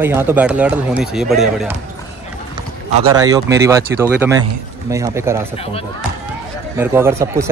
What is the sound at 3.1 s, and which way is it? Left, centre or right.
Speech, centre.